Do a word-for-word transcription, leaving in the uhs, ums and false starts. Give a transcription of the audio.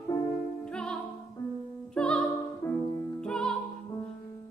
Drop, drop, drop.